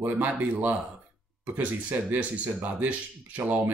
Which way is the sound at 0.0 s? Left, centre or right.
Right.